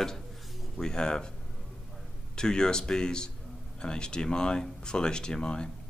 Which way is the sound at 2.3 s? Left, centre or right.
Centre.